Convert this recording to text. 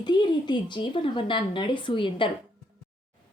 ಇದೇ ರೀತಿ ಜೀವನವನ್ನ ನಡೆಸು ಎಂದರು.